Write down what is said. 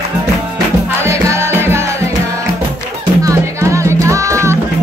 Alegrar, alegrar, alegrar. Alegrar, alegrar.